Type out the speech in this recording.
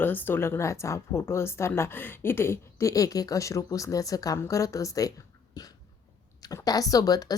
असतो. लग्नाचा फोटो असताना इथे ती एक एक अश्रू पुसण्याचं काम करत असते. त्याचसोबत.